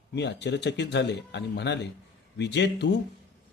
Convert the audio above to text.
मी आश्चर्यचकित झाले आणि म्हणाले, "विजय, तू?"